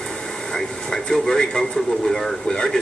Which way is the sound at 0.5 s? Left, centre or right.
Centre.